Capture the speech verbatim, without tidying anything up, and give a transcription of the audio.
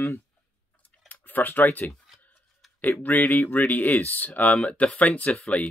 Frustrating. It really, really is. Um, defensively,